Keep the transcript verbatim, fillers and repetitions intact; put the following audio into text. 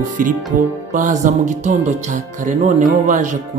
Filipo baza mu gitondo cya kare, noneho baje.